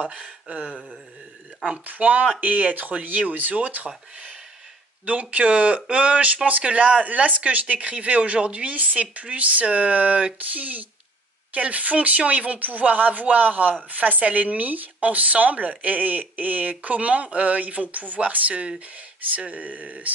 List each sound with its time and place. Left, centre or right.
0.1 s speech: right
1.9 s speech: right